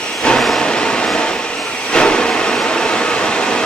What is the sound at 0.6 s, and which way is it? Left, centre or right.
Vehicle, centre.